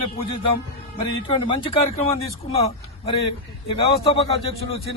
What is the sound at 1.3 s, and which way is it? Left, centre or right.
A man's voice, centre.